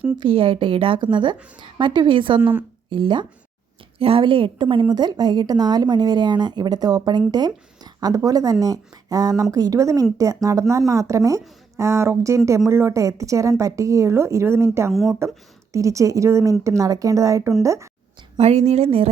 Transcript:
ഫീ ആയിട്ട് ഈടാക്കുന്നത്. മറ്റു ഫീസൊന്നും ഇല്ല. രാവിലെ 8 മണി മുതൽ വൈകിട്ട് 4 മണി വരെയാണ് ഇവിടുത്തെ ഓപ്പണിംഗ് ടൈം. അതുപോലെ തന്നെ നമുക്ക് 20 മിനിറ്റ് നടന്നാൽ മാത്രമേ റോക്ക് ജെയിൻ ടെമ്പിളിലോട്ട് എത്തിച്ചേരാൻ പറ്റുകയുള്ളൂ. 20 മിനിറ്റ് അങ്ങോട്ടും തിരിച്ച് 20 മിനിറ്റും നടക്കേണ്ടതായിട്ടുണ്ട്. വഴിനീളെ.